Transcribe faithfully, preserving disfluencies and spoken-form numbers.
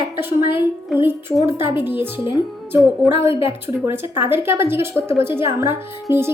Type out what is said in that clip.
একটা সময় উনি জোর দাবি দিয়েছিলেন যে ওরা ওই ব্যাগ চুরি করেছে, তাদেরকে আবার জিজ্ঞেস করতে বলছে যে আমরা নিয়েছি।